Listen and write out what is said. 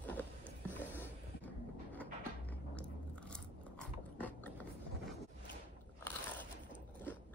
(no speech)